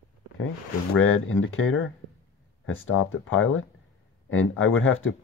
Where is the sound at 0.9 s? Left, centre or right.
Left.